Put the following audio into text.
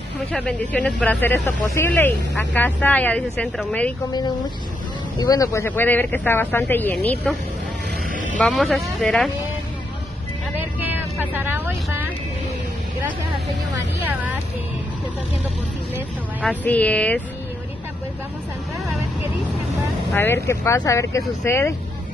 Muchas bendiciones por hacer esto posible. Y acá está, ya dice Centro Médico, miren muchos. Y bueno, pues se puede ver que está bastante llenito. Vamos a esperar. A ver qué pasará hoy, va. Y gracias al Señor María, va, que se está haciendo posible esto, va. Así es. Y ahorita pues vamos a entrar a ver qué dicen, va. A ver qué pasa, a ver qué sucede.